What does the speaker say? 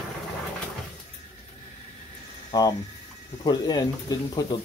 We put it in, didn't put the